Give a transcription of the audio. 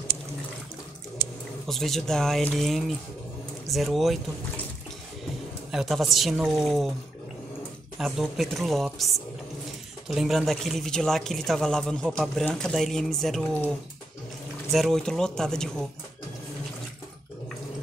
Os vídeos da LM08. Aí eu tava assistindo a do Pedro Lopes. Tô lembrando daquele vídeo lá que ele tava lavando roupa branca da LM08 lotada de roupa.